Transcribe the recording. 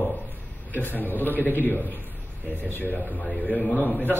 お客さんにお届けできるように、千秋楽までより良いものを目指。